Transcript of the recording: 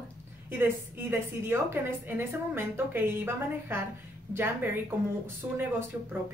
Y decidió que en ese momento que iba a manejar Jamberry como su negocio propio.